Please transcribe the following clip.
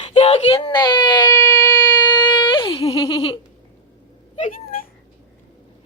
여기 있네. 여기 있네.